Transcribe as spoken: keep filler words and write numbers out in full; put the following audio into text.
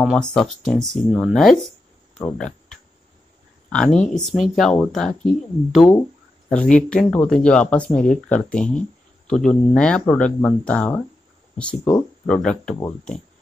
A substance is known as product. यानी इसमें क्या होता है कि दो रिएक्टेंट होते हैं, जब आपस में रिएक्ट करते हैं तो जो नया प्रोडक्ट बनता है उसी को प्रोडक्ट बोलते हैं।